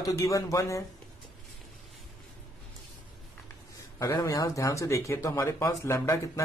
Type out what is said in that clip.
तो गिवन 1 है। अगर हम यहाँ ध्यान से देखें तो हमारे पास लैम्डा कितना